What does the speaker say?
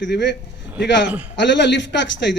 ಈಗ ಅಲ್ಲೆಲ್ಲ ಲಿಫ್ಟ್ ಹಾಕ್ಸ್ತಾ ಇದ್ದೀವಿ.